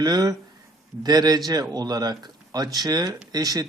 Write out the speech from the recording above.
Derece olarak açı eşit.